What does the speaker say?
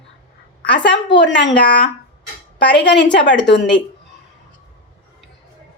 అసంపూర్ణంగా పరిగణించబడుతుంది.